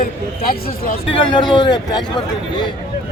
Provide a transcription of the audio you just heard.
Taxes ನಡೆದೋದ್ರೆ tax ಬರ್ತೀವಿ.